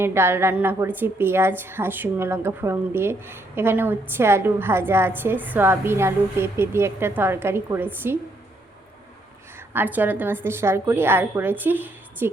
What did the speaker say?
ডাল রান্না করেছি পেঁয়াজ আর শুকনো লঙ্কা ফোড়ন দিয়ে। এখানে উচ্ছে আলু ভাজা আছে, সয়াবিন আলু পেঁপে দিয়ে একটা তরকারি করেছি। আর চলো তোমার সাথে শেয়ার করি। আর করেছি।